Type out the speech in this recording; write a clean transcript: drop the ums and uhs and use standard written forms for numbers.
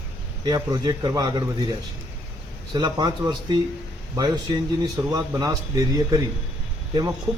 એ આ પ્રોજેક્ટ કરવા આગળ વધી રહ્યા છે. છેલ્લા 5 વર્ષથી બાયો સીએનજીની શરૂઆત બનાસ ડેરીએ કરી, તેમાં ખૂબ.